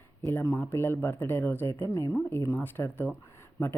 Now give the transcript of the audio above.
ఇలా మా పిల్లల బర్త్డే రోజు అయితే మేము ఈ మాస్టర్తో మటన్.